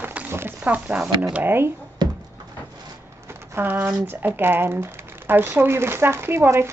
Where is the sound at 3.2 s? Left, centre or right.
Right.